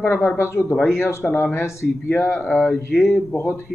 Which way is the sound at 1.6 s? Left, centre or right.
Left.